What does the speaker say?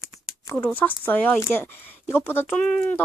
샀어요. 이게 이것보다 좀 더.